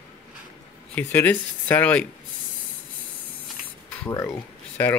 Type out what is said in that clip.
Okay, so this Satellite Pro.